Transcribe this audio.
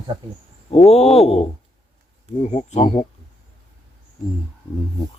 สติ โอ้ 16 26 16